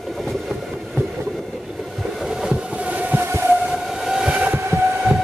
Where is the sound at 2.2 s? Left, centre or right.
Centre.